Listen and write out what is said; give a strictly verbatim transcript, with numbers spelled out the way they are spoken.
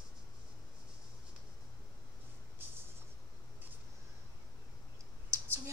So we